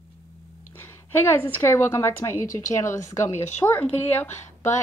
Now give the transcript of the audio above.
Hey guys, it's Carrie. Welcome back to my YouTube channel. This is going to be a short video, but